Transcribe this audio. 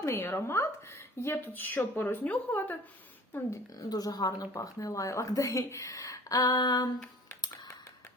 Аромат. Є тут що порознюхувати. Дуже гарно пахне Lilac Day.